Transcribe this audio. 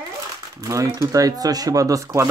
No i tutaj coś chyba do składania.